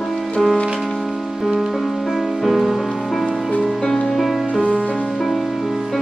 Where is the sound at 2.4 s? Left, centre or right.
Centre.